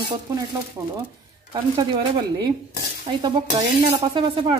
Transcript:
ಕೊತ್ಪುನೆಟ್ಲ ಉಪ್ಪುಂಡು ಕರ್ಂಚದಿವರೆ ಬಲ್ಲಿ. ಐತ ಬೊಕ್ಕ ಎಣ್ಣೆಲ ಪಸೆ ಪಸೆ.